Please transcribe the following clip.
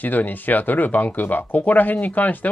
シドニー、シアトル、バンクーバー。ここら辺に関して